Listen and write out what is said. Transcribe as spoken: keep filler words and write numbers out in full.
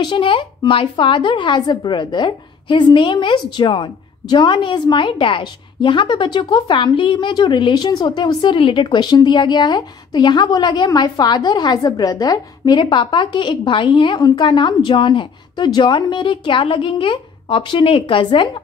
Question है, my father has a brother, his name is John, John is my dash. यहाँ पे बच्चों को फैमिली में जो रिलेशंस होते हैं उससे रिलेटेड क्वेश्चन दिया गया है। तो यहाँ बोला गया my father has a brother, मेरे पापा के एक भाई हैं, उनका नाम जॉन है। तो जॉन मेरे क्या लगेंगे? Option A cousin,